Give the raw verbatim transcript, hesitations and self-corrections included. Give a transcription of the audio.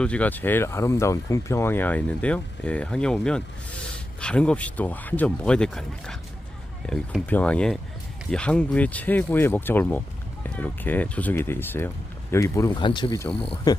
조지가 제일 아름다운 궁평항에 와 있는데요. 예, 항에 오면 다른 것 없이 또 한 점 먹어야 될 거 아닙니까? 여기 궁평항에 이 항구의 최고의 먹자골목, 예, 이렇게 조성이 되어 있어요. 여기 모르면 간첩이죠 뭐.